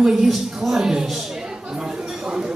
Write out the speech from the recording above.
É este que largas?